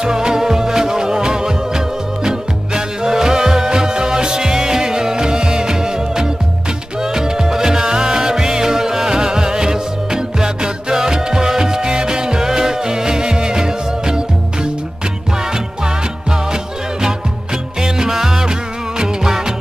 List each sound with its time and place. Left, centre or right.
0.0 s music: centre
17.7 s music: centre